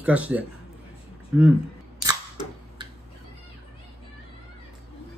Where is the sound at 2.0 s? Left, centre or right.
Centre.